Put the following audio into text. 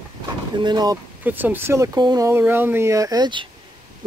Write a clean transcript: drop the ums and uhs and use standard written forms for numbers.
And then I'll put some silicone all around the edge.